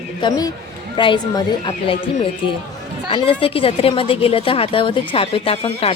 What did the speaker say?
कमी प्राईजमध्ये आपल्याला इथे मिळतील. आणि जसं की जत्रेमध्ये गेलं तर हातावरती छापे तर आपण काढ.